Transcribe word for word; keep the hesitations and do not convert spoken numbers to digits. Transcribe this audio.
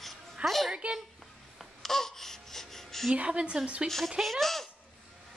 Hi, Bergen. You having some sweet potatoes?